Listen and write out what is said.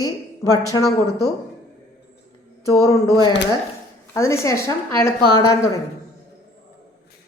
ഭക്ഷണം കൊടുത്തു, ചോറുണ്ടു അയാൾ. അതിനുശേഷം അയാൾ പാടാൻ തുടങ്ങി.